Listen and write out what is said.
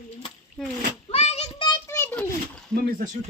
मम्मीचा शूट.